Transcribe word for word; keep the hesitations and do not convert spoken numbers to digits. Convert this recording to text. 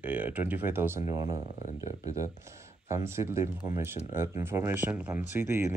Twenty five തൗസൻഡുമാണ് അതിന്റെ ഇത്. Conceal the information, information conceal ചെയ്യുന്ന.